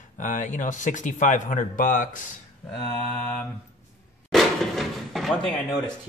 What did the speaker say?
You know, 6,500 bucks. One thing I noticed